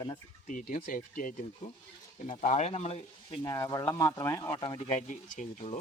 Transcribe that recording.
തന്നെ തീറ്റയും സേഫ്റ്റി ആയിട്ട് നിൽക്കും. പിന്നെ താഴെ നമ്മൾ പിന്നെ വെള്ളം മാത്രമേ ഓട്ടോമാറ്റിക്കായിട്ട് ചെയ്തിട്ടുള്ളൂ.